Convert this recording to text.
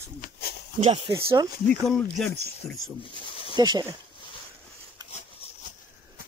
Jefferson. Nicole Jefferson. Piacere.